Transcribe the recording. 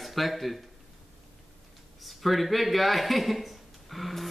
Expected. It's pretty big, guys.